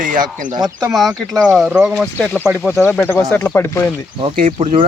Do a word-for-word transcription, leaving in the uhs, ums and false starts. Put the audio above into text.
ఈ ఆకు కింద. మొత్తం ఆకు ఇట్లా రోగం వస్తే ఇట్లా పడిపోతుందా, బెట్టకు వస్తే అట్లా పడిపోయింది. ఓకే, ఇప్పుడు చూడండి.